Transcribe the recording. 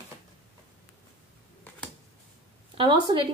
I'm also getting